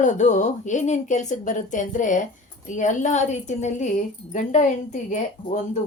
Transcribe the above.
ಏನೇನು ಕೆಲ್ಸಕ್ಕೆ ಬರುತ್ತೆ ಅಂದರೆ, ಎಲ್ಲ ರೀತಿಯಲ್ಲಿ ಗಂಡ ಹೆಂಡತಿಗೆ ಒಂದು.